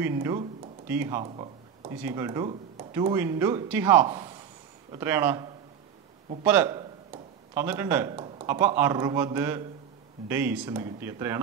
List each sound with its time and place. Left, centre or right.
0.0 s speech: centre